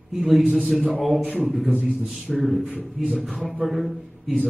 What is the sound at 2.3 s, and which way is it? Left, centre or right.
Speech, centre.